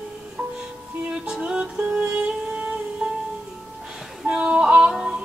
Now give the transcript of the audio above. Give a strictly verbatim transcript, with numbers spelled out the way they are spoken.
Fear took the lead. Now I.